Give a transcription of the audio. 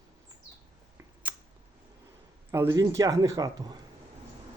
Але він тягне хату.